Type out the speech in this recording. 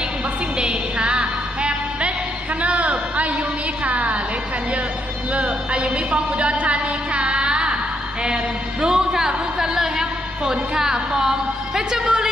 Boxing Day ค่ะ Have red color อายุมิค่ะ Red color อายุมิ from อุดรธานีค่ะ And blue ค่ะ blue color have ฝนค่ะ from เพชรบุรี.